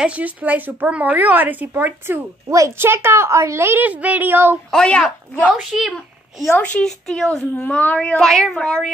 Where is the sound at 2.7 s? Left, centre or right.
Right.